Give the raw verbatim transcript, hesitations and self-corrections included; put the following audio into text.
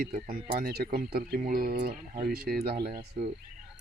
इथं पण पाण्याच्या कमतरतेमुळं हा विषय झाला आहे असं.